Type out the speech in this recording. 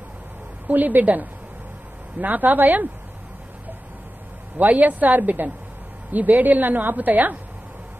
పులి బిడ్డను, నాకా భయం? వైఎస్ఆర్ బిడ్డను. ఈ బేడీలు నన్ను ఆపుతాయా?